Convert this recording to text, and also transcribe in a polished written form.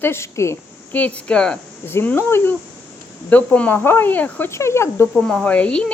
Стежки. Кицька зі мною допомагає, хоча як допомагає, їй.